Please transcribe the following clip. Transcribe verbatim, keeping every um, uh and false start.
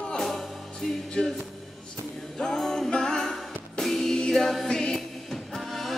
To just stand on my feet, I think.